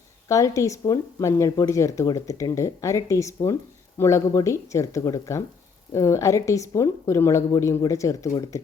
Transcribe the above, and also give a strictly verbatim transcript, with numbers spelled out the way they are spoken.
കാൽ ടീസ്പൂൺ മഞ്ഞൾപ്പൊടി ചേർത്ത് കൊടുത്തിട്ടുണ്ട്. അര ടീസ്പൂൺ മുളക് പൊടി ചേർത്ത് കൊടുക്കാം. അര ടീസ്പൂൺ കുരുമുളക് പൊടിയും കൂടെ ചേർത്ത് കൊടുത്തിട്ടുണ്ട്.